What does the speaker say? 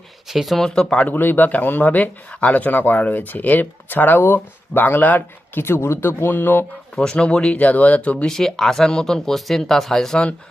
সেই সমস্ত পার্টগুলোই বা কেমনভাবে আলোচনা করা রয়েছে। এর ছাড়াও বাংলার কিছু গুরুত্বপূর্ণ প্রশ্নবলী যা 2024-এ আসার মতন কোশ্চেন, তা সাজেশন।